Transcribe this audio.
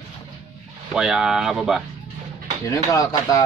Wayang apa, Bah? Ini kalau kata